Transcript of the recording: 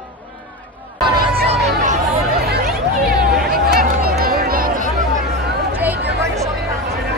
Jade, you're going to show me.